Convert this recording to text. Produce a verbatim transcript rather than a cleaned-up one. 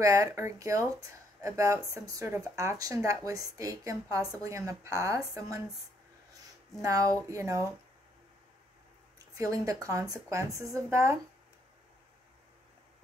Regret or guilt about some sort of action that was taken possibly in the past. Someone's now, you know, feeling the consequences of that.